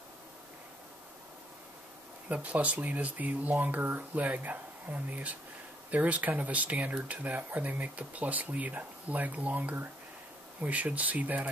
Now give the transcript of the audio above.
The plus lead is the longer leg on these. There is kind of a standard to that where they make the plus lead leg longer. We should see that.